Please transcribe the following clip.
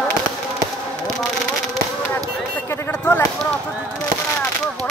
কেটে কেটে তোল একবার, অত দিতে এত বড়।